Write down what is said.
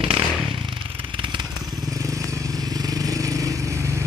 (no speech)